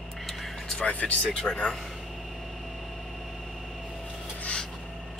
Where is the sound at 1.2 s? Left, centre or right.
Left.